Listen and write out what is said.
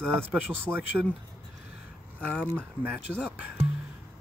Special selection matches up.